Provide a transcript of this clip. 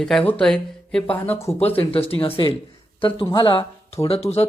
काय होतंय हे पाहणं खूपच इंटरेस्टिंग असेल. तर तुम्हाला थोडं तुझं.